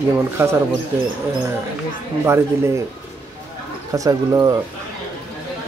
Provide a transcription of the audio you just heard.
যেমন খাঁচার মধ্যে বাড়ি দিলে খাঁচাগুলো।